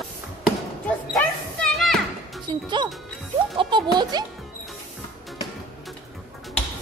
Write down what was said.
저 스텔스잖아. 진짜? 어? 아빠 뭐하지?